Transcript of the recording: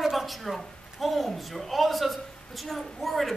About your own homes, your all this other, but you're not worried about.